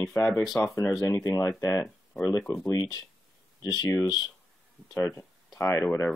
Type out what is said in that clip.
Any fabric softeners, anything like that, or liquid bleach, just use detergent, Tide.